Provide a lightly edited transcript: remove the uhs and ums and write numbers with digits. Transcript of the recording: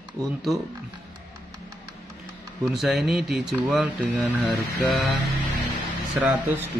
Untuk bonsai ini dijual dengan harga 120.000.